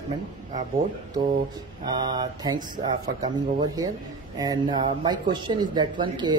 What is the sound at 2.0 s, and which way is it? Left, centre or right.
Speech, centre.